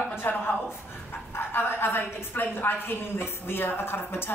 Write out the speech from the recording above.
Maternal health, as I explained, I came in this via a kind of maternal.